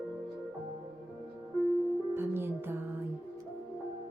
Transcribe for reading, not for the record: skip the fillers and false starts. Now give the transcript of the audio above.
Pamiętaj.